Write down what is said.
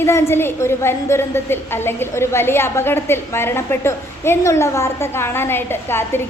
ഗീതാഞ്ജലി ഒരു വൻ ദുരന്തത്തിൽ അല്ലെങ്കിൽ ഒരു വലിയ അപകടത്തിൽ മരണപ്പെട്ടു എന്നുള്ള വാർത്ത കാണാനായിട്ട് കാത്തിരിക്കും.